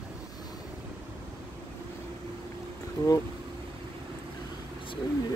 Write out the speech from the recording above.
Cool. So yeah.